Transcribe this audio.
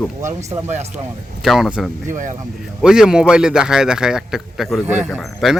ওয়ালাইকুম সালাম ভাই, আসসালামু আলাইকুম। কেমন আছেন আপনি? জি ভাই, আলহামদুলিল্লাহ। ওই যে মোবাইলে দেখায় দেখায় একটা একটা করে করে কেনা, তাই না?